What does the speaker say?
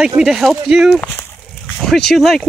Like me to help you? Would you like